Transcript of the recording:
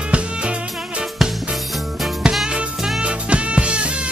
(no speech)